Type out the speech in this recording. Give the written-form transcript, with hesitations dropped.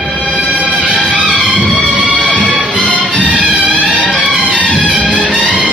(no speech)